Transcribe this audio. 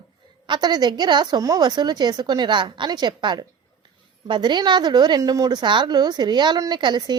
అతడి దగ్గర సొమ్ము వసూలు చేసుకుని రా అని చెప్పాడు. బద్రీనాథుడు 2-3 సార్లు సిరియాలుణ్ణి కలిసి